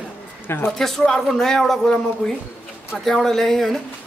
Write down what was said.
म तेस्रो अर्को नयाँ एउटा गोदाममा पुगेँ, त्यहाँबाट ल्याएँ होइन।